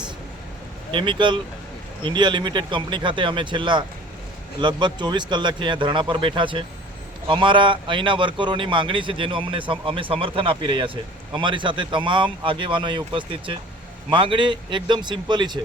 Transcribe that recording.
Chemical India limited company ખાતે અમે છેલ્લા લગભગ 24 કલાકથી અહીંયા ધરણા પર બેઠા છે. અમારા અહીંના વર્કરોની માંગણી છે, જેનું અમે સમર્થન આપી રહ્યા છે. અમારી સાથે તમામ આગેવાનો અહીં ઉપસ્થિત છે. માંગણી એકદમ સિમ્પલી છે.